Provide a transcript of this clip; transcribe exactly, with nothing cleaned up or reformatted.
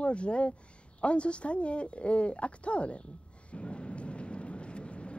Że on zostanie aktorem.